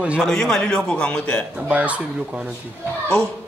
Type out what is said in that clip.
Yo malili okoka yango te. Baya so biloko wana te. Oh.